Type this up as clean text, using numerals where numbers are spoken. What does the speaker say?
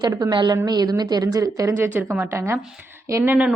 தடுப்பு மேலாண்மை எதுவுமே தெரிஞ்சு வச்சிருக்க மாட்டாங்க. என்னென்ன.